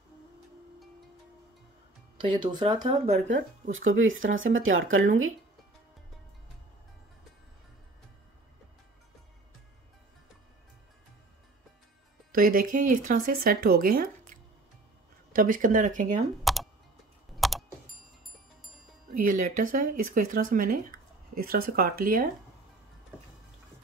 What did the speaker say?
तो ये दूसरा था बर्गर, उसको भी इस तरह से मैं तैयार कर लूँगी। तो ये देखें, ये इस तरह से सेट हो गए हैं। तो अब इसके अंदर रखेंगे हम ये लेटस है, इसको इस तरह से मैंने इस तरह से काट लिया है।